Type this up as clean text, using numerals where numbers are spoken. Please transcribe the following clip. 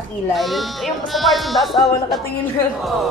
Kilay. Yung sa part ng asawa nakatingin na.